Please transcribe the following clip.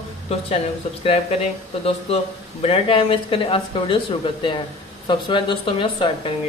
तो चैनल को सब्सक्राइब करें। तो दोस्तों बिना टाइम वेस्ट करें आज का वीडियो शुरू करते हैं। सबसे पहले दोस्तों हम यहाँ स्वाइप करेंगे।